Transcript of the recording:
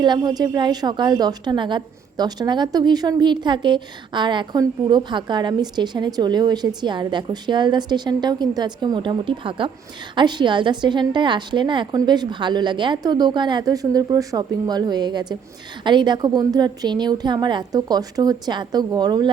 এলাম হচ্ছে প্রায় সকাল 10টা নাগাদ। 10টা নাগাদ তো ভীষণ ভিড় থাকে, আর এখন পুরো ফাঁকা। আর আমি স্টেশনে চলেও এসেছি। আর দেখো শিয়ালদা স্টেশনটাও কিন্তু আজকে মোটামুটি ফাঁকা। আর শিয়ালদা স্টেশনটায় আসলে না এখন বেশ ভালো লাগে, এত দোকান, এত সুন্দর, পুরো শপিং মল হয়ে গেছে। আর এই দেখো বন্ধুরা, ট্রেনে উঠে আমার এত কষ্ট হচ্ছে, এত গরম।